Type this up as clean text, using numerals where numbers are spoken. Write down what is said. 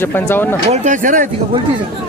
55. गोल्टा sir आहे ती का गोल्टी?